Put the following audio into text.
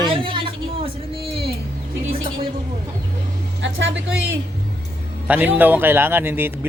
Ay, anak mo, si Rene. Sige, sige. At sabi ko eh, Tanim daw ang kailangan, hindi.